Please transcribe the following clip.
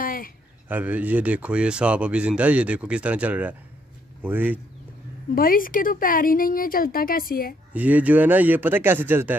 अब ये देखो, ये सांप अभी जिंदा है, ये देखो किस तरह चल रहा है। वही। भाई, इसके तो पैर ही नहीं है, चलता कैसे है? ये जो है ना, ये पता कैसे चलता है?